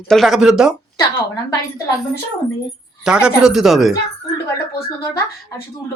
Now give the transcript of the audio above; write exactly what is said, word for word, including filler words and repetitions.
তাহলে টাকা ফেরত দাও। টাকা হবে না, আমি বাড়ি যেতে লাগবে না, সর ওখান থেকে। টাকা ফেরত দিতে হবে। যা, উল্টো পাল্টা প্রশ্ন করবা আর শুধু উল্টো।